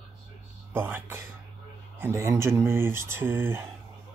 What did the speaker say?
bike. And the engine moves too.